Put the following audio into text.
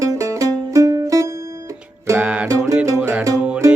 ลาโดเรโดลาโดเร